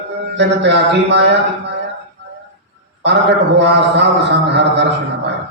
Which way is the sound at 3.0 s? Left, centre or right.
Right.